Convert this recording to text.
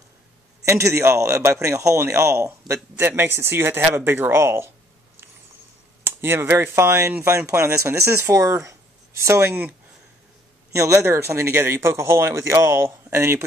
into the awl by putting a hole in the awl, but that makes it so you have to have a bigger awl. You have a very fine, fine point on this one. This is for sewing, you know, leather or something together. You poke a hole in it with the awl, and then you put